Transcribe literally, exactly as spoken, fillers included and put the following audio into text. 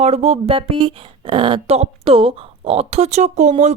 সর্বব্যাপী তপ্ত অথচ কোমল।